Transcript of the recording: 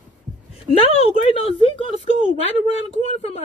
No, girl, no, Z go to school right around the corner from my.